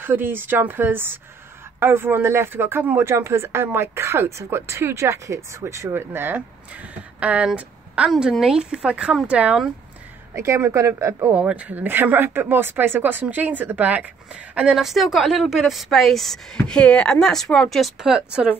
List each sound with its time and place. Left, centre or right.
0.0 s speech: right
3.0 s speech: right
5.9 s speech: right
6.3 s a woman's voice: right
8.2 s a woman's voice: centre
10.3 s a woman's voice: right
11.3 s speech: right; by 16.3 s centre
16.5 s speech: centre
17.9 s a woman's voice: centre